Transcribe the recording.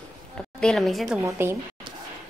Đầu tiên là mình sẽ dùng màu tím.